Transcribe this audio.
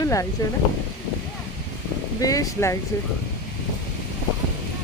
লাগছে না? বেশ লাগছে।